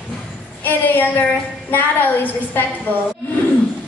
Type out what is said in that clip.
And a younger, not always respectable.